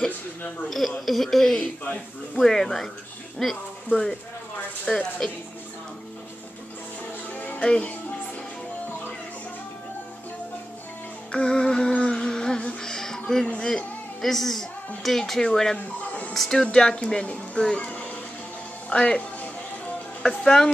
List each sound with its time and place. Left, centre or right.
0.7 s speech: centre
7.3 s music: left
7.6 s speech: centre
11.3 s music: centre
13.7 s a woman's voice: centre
16.1 s music: left
16.3 s speech: centre
16.6 s speech: centre